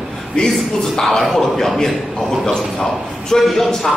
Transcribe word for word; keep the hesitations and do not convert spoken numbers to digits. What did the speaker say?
离子布置打完后的表面哦会比较粗糙，所以你用长。